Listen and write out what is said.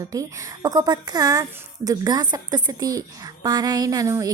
ఒక పక్క దుర్గా సప్తశతి పారాయణను.